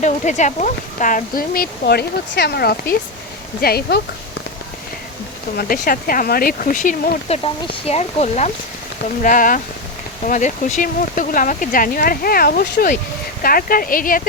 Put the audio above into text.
উঠে যাব, তার 2 মিনিট পরে হচ্ছে আমার অফিস। যাই হোক, তোমাদের সাথে আমার এই খুশির মুহূর্তটা আমি শেয়ার করলাম। তোমরা তোমাদের খুশির মুহূর্তগুলো আমাকে জানিও। আর হ্যাঁ, অবশ্যই কার কার এরিয়াতে।